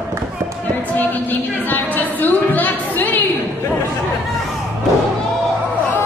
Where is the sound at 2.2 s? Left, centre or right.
Left.